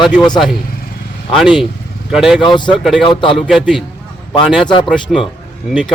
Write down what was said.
दिवस आहे आणि कडेगावसह कडेगाव तालुक्यातील पाण्याचा प्रश्न निकाल.